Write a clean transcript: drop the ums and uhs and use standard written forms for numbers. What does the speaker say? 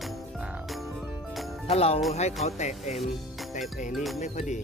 ถ้าเราให้เขาเตะเองเตะเองนี่ไม่ค่อยดี